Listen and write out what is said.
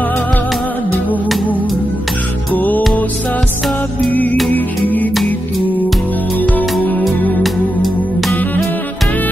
Ko sasabihin ito?